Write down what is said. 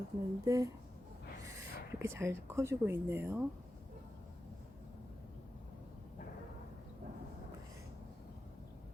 이렇게 잘 커주고 있네요.